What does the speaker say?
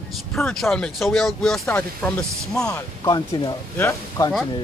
Spiritual mix. So we are started from the small. Continue. Yeah? Continue.